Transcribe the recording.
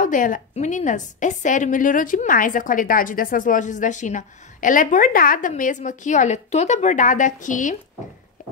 Dela. Meninas, é sério, melhorou demais a qualidade dessas lojas da China. Ela é bordada mesmo aqui, olha, toda bordada aqui.